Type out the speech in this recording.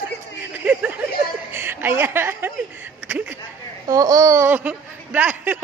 Ayan. Oo.